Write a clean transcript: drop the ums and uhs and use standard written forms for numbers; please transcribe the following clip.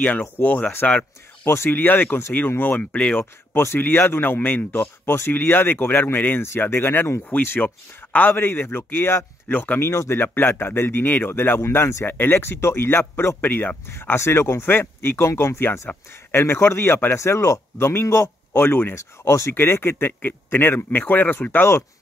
En los juegos de azar, posibilidad de conseguir un nuevo empleo, posibilidad de un aumento, posibilidad de cobrar una herencia, de ganar un juicio. Abre y desbloquea los caminos de la plata, del dinero, de la abundancia, el éxito y la prosperidad. Hacelo con fe y con confianza. El mejor día para hacerlo, domingo o lunes. O si querés tener mejores resultados,